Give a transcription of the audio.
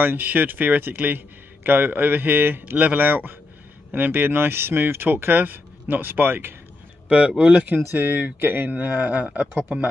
Line should theoretically go over here, level out, and then be a nice smooth torque curve, not spike. But we're looking to get in a proper mat.